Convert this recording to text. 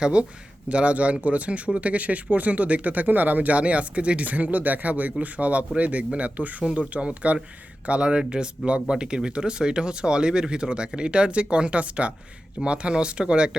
দেখাবো। যারা জয়েন করেছেন শুরু থেকে শেষ পর্যন্ত দেখতে থাকুন। আর আমি জানি আজকে যে ডিজাইনগুলো দেখাবো এগুলো সব আপুরাই দেখবেন, এত সুন্দর চমৎকার কালারের ড্রেস ব্লক বাটিকের ভিতরে। সো এটা হচ্ছে অলিভের ভিতরে দেখেন, এটার যে কন্ট্রাস্টটা মাথা নষ্ট করে একটা।